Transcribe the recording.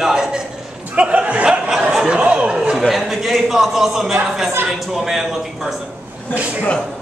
Died. And the gay thoughts also manifested into a man-looking person.